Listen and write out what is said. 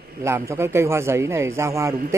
Làm cho các cây hoa giấy này ra hoa đúng Tết.